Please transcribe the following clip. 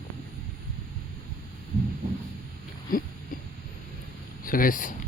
So guys.